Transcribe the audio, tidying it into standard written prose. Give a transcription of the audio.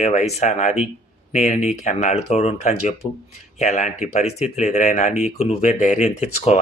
వయసా నాది? నేను నీకు ఎన్నాళ్ళు తోడుంటాను చెప్పు. ఎలాంటి పరిస్థితులు ఎదురైనా నీకు నువ్వే ధైర్యం తెచ్చుకోవాలి.